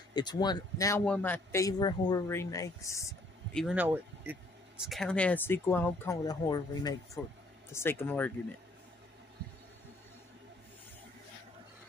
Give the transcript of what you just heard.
It's now one of my favorite horror remakes, even though it's counted as sequel, I'll call it a horror remake for the sake of argument.